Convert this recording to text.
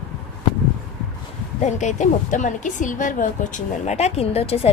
దానికైతే మొత్తం మనకి సిల్వర్ వర్క్ వచ్చిందనమాట. కింద వచ్చేసరికి.